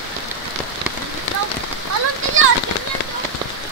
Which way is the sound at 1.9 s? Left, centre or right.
Right.